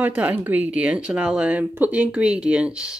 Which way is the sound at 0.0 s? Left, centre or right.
Right.